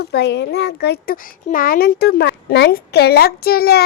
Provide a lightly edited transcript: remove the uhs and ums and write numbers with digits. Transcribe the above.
ಭಯನೇ ಆಗೋಯ್ತು. ನಾನಂತೂ ನನ್ನ ಕೆಳಗೆ ಜಲೆ.